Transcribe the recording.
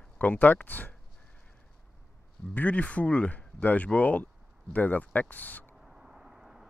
Contact. Beautiful dashboard, DesertX.